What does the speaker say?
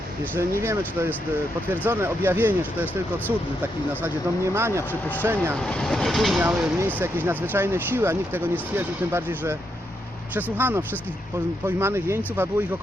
Jeszcze nie wiemy, czy to jest potwierdzone objawienie, czy to jest tylko cud taki na zasadzie domniemania, przypuszczenia, że tu miały miejsce jakieś nadzwyczajne siły, a nikt tego nie stwierdził, tym bardziej, że przesłuchano wszystkich pojmanych jeńców, a było ich około